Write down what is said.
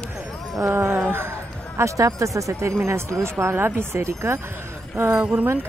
Așteaptă să se termine slujba la biserică, urmând.